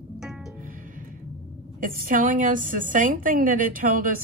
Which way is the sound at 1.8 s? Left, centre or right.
Right.